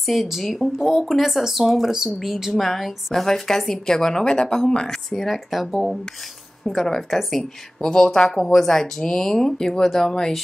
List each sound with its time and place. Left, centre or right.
0.0 s speech: centre
2.3 s a woman's voice: centre
4.8 s a woman's voice: centre
7.9 s a woman's voice: centre